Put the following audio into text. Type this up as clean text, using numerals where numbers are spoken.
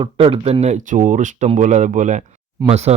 തൊട്ടടുത്ത് തന്നെ ചോറ് ഇഷ്ടം പോലെ, അതേപോലെ.